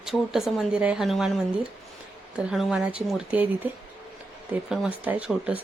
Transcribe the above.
छोटंसं मंदिर आहे, हनुमान मंदिर. तर हनुमानाची मूर्ती आहे तिथे, ते पण मस्त आहे छोटंसं.